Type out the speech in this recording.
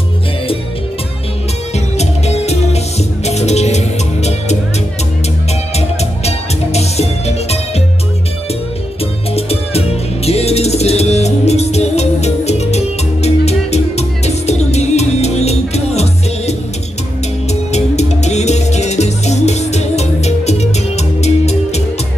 Qué bien se ve usted, es todo mío el placer. Dime quién es usted.